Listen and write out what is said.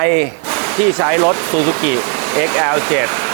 ที่ใช้รถ Suzuki XL7